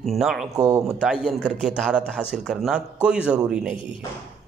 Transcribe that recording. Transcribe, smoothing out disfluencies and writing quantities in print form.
नौ को मुतअय्यन करके तहारत हासिल करना कोई ज़रूरी नहीं है।